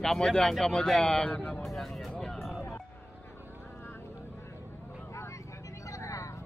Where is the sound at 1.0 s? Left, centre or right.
Centre.